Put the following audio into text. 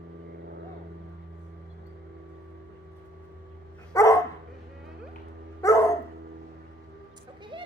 Okay.